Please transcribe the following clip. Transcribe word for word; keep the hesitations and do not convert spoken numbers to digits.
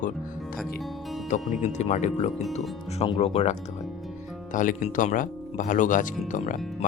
থাকে, তখনই কিন্তু এই মাটিগুলো কিন্তু সংগ্রহ করে রাখতে হয়। তাহলে কিন্তু আমরা ভালো গাছ কিন্তু আমরা।